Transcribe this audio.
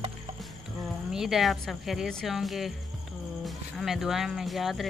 तो उम्मीद है आप सब खैरियत से होंगे। तो हमें दुआएं में याद रहे।